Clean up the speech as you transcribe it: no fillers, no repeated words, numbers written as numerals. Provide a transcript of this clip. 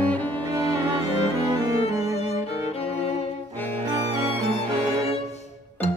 (no speech)